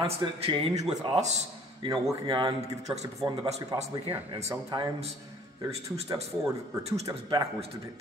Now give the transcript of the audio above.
Constant change with us, you know, working on get the trucks to perform the best we possibly can. And sometimes there's two steps forward or two steps backwards to